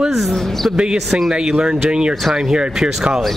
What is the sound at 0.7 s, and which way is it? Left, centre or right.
Speech, right.